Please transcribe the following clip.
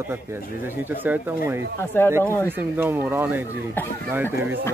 JP, às vezes a gente acerta um aí. Acerta um. Até que você me dá uma moral, né, de dar uma entrevista.